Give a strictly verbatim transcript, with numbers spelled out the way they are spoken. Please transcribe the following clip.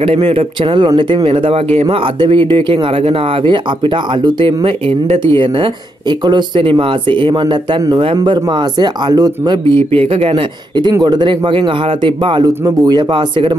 Academy YouTube channel. ඔන්න ඉතින් වෙනදා වගේම අද වීඩියෝ එකෙන් අරගෙන ආවේ අපිට අලුතෙන්ම එන්න තියෙන එකොළොස් වෙනි මාසේ, එහෙම නැත්නම් නොවැම්බර් මාසේ අලුත්ම බී පී එක ගැන. ඉතින් ගොඩ දෙනෙක් මගෙන් අහලා තිබ්බා අලුත්ම බූයා පාස් එකට.